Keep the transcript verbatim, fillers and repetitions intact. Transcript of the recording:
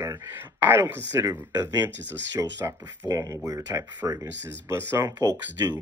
I don't consider Aventus a showstopper formal wear type of fragrances, but some folks do.